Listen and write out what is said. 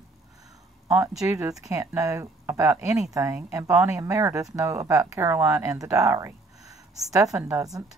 Aunt Judith can't know about anything, and Bonnie and Meredith know about Caroline and the diary. Stefan doesn't.